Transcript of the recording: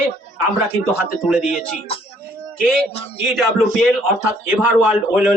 আমরা কিন্তু হাতে তুলে দিয়েছি। কে EWPL অর্থাৎ ever world.